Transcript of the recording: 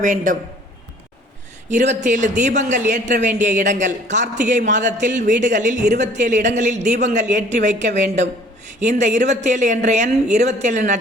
வேண்டும். 27 தீபங்கள் ஏற்ற வேண்டிய இடங்கள். கார்த்திகை மாதத்தில் வீடுகளில் 27 இடங்களில் தீபங்கள் ஏற்றி வைக்க வேண்டும். இந்த 27 என்ற எண் 27.